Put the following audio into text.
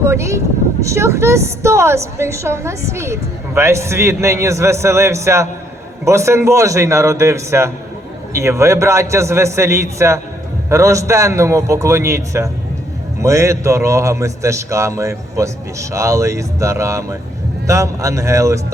Говоріть, що Христос прийшов на світ. Весь світ нині звеселився, бо Син Божий народився. І ви, браття, звеселіться, рожденному поклоніться. Ми дорогами стежками поспішали із дарами. Там ангели.